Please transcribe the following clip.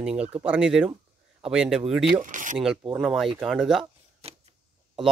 നിങ്ങൾക്ക് പറഞ്ഞു തരും. അപ്പോൾ എന്റെ വീഡിയോ നിങ്ങൾ പൂർണ്ണമായി കാണുക.